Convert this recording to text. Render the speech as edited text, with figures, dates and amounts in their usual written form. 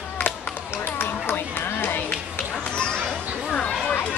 14.9.